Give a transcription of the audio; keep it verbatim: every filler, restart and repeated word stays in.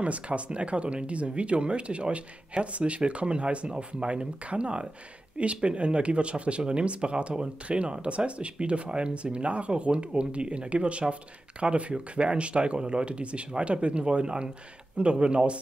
Name ist Carsten Eckert und in diesem Video möchte ich euch herzlich willkommen heißen auf meinem Kanal. Ich bin energiewirtschaftlicher Unternehmensberater und Trainer. Das heißt, ich biete vor allem Seminare rund um die Energiewirtschaft, gerade für Quereinsteiger oder Leute, die sich weiterbilden wollen, an. Und darüber hinaus